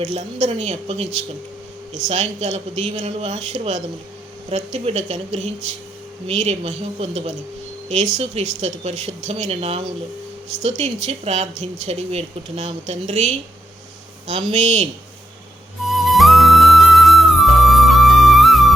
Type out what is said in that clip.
బిడ్డలందరినీ అప్పగించుకుంటూ ఈ సాయంకాలపు దీవెనలు ఆశీర్వాదములు ప్రతి బిడ్డకు అనుగ్రహించి మీరే మహిమ పొందుమని యేసుక్రీస్తు అతి పరిశుద్ధమైన నామములో స్తుతించి ప్రార్థించడి వేడుకుంటున్నాము తండ్రి. ఆమేన్.